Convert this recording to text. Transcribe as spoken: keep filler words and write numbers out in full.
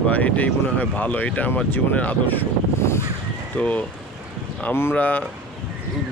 বা এটাই মনে হয় ভালো, এটা আমার জীবনের আদর্শ। তো আমরা।